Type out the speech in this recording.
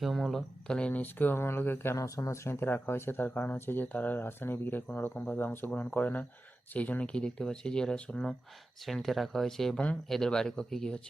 মৌল। তাহলে এই নিষ্ক্রিয় মৌলকে কেন শূন্য শ্রেণীতে রাখা হয়েছে? তার কারণ হচ্ছে যে তারা রাসায়নিক বিক্রিয়ায় কোনো রকমভাবে অংশগ্রহণ করে না, সেই জন্য কি দেখতে পাচ্ছি যে এরা শূন্য শ্রেণীতে রাখা হয়েছে এবং এদের বাইরে কক্ষে কী হচ্ছে?